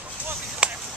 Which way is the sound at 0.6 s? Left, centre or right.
Centre.